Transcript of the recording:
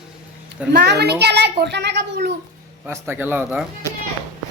तर मित्रांनो, मामाने केलाय, खोटा नका बोलू. पास्ता केला होता.